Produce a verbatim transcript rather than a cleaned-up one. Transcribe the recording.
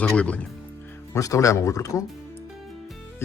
Заглибленні. Ми вставляємо викрутку.